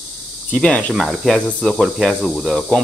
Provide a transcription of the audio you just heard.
即便是买了 PS4或者 PS5的光。